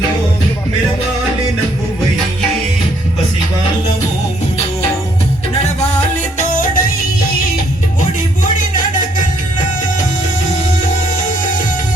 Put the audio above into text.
మెరవాలి నవ్వువయ్యి పసివాళ్ళ మోములో, నడవాలి తోడయ్యి బుడి బుడి నడకల్లో.